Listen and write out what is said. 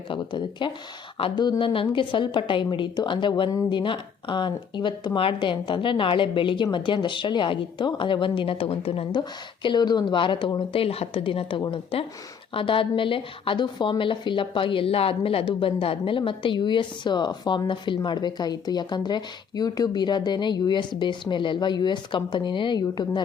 ಬೇಕಾಗುತ್ತೆ ಅದಕ್ಕೆ. ಅದನ್ನು ನನಗೆ ಸ್ವಲ್ಪ ಟೈಮ್ ಹಿಡೀತು. ಅಂದರೆ ಒಂದಿನ, ಇವತ್ತು ಮಾಡಿದೆ ಅಂತಂದರೆ ನಾಳೆ ಬೆಳಿಗ್ಗೆ ಮಧ್ಯಾಹ್ನದಷ್ಟರಲ್ಲಿ ಆಗಿತ್ತು. ಅಂದರೆ ಒಂದು ದಿನ ತೊಗೊಂತು ನಂದು. ಕೆಲವ್ರದ್ದು ಒಂದು ವಾರ ತೊಗೊಳುತ್ತೆ, ಇಲ್ಲ 10 ದಿನ ತೊಗೊಳುತ್ತೆ. ಅದಾದಮೇಲೆ ಅದು ಫಾರ್ಮ್ ಎಲ್ಲ ಫಿಲ್ಲಪ್ ಆಗಿ ಎಲ್ಲ ಆದಮೇಲೆ, ಅದು ಬಂದಾದಮೇಲೆ ಮತ್ತೆ US ಫಾರ್ಮ್ನ ಫಿಲ್ ಮಾಡಬೇಕಾಗಿತ್ತು. ಯಾಕಂದರೆ ಯೂಟ್ಯೂಬ್ ಇರೋದೇ US base ಮೇಲೆ ಅಲ್ವಾ? US ಕಂಪನಿನೇ ಯೂಟ್ಯೂಬ್ನ.